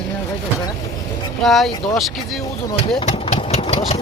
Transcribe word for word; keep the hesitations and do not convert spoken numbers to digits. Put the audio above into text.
নিয়ে যাইতেছে, প্রায় দশ কেজি ওজন হইবে, দশ।